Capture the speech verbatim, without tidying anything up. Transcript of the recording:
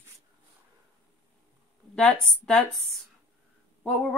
That's, that's what we're